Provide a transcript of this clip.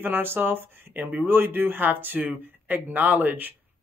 In ourselves, and we really do have to acknowledge